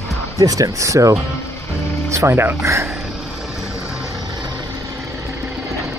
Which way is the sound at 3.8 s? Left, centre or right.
Centre.